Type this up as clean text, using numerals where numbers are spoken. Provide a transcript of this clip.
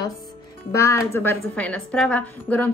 Bardzo, bardzo fajna sprawa. Gorąco.